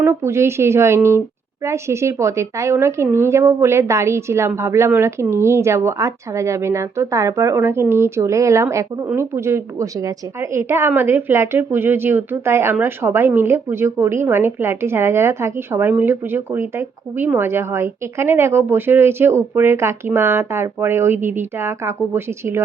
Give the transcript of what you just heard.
কোনো পুজোই শেষ হয়নি, প্রায় শেষের পথে, তাই ওনাকে নিয়ে যাব বলে দাঁড়িয়েছিলাম। ভাবলাম ওনাকে নিয়েই যাব, আর ছাড়া যাবে না। তো তারপর ওনাকে নিয়ে চলে এলাম। এখন উনি পুজোয় বসে গেছে। আর এটা আমাদের ফ্ল্যাটের পুজো যেহেতু, তাই আমরা সবাই মিলে পুজো করি, মানে ফ্ল্যাটে যারা যারা থাকি সবাই মিলে পুজো করি, তাই খুবই মজা হয়। এখানে দেখো বসে রয়েছে উপরের কাকিমা, তারপরে ওই দিদিটা, কাকু বসেছিল।